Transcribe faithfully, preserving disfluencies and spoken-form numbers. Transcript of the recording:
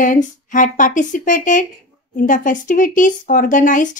Had participated in the festivities organized.